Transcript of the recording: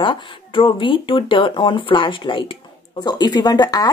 Draw V to turn on flashlight. So if you want to add